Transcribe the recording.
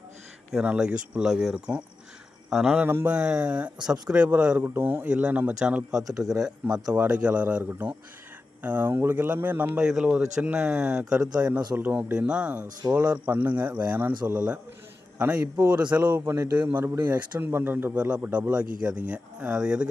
இது நல்லா யூஸ்ஃபுல்லாகவே இருக்கும். அதனால் நம்ம சப்ஸ்கிரைபராக இருக்கட்டும், இல்லை நம்ம சேனல் பார்த்துட்ருக்கிற மற்ற வாடிக்கையாளராக இருக்கட்டும், உங்களுக்கு எல்லாமே நம்ம இதில் ஒரு சின்ன கருத்தாக என்ன சொல்கிறோம் அப்படின்னா, சோலார் பண்ணுங்கள், வேணான்னு சொல்லலை. ஆனால் இப்போ ஒரு செலவு பண்ணிவிட்டு மறுபடியும் எக்ஸ்டெண்ட் பண்ணுறன்ற பேரில் அப்போ டபுள் ஆக்கிக்காதீங்க. அது எதுக்கு?